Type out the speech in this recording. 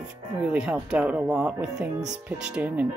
Really helped out a lot with things, pitched in and